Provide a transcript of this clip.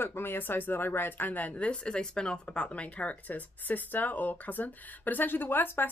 Book by Mia Sosa that I read, and then this is a spin-off about the main character's sister or cousin, but essentially The Worst Best